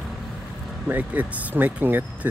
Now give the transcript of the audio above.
It's making it to